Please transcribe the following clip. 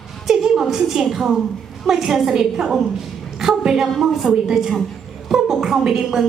จึงให้หม่อมฉันเชียงทองมาเชิญเสด็จพระองค์ เข้าไปรับมอบเสวตฉัตรผู้ปกครองแผ่นดินเมือง